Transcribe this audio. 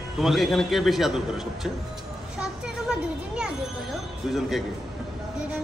তোমাকে এখানে কে বেশি আদর করে সবচেয়ে? সবচেয়ে তোমরা দুজনই আদর করো। দুজন কে কে? দুজন।